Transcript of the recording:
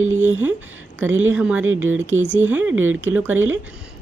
लिए हैं। करेले हमारे 1.5 केजी हैं, 1.5 किलो करेले।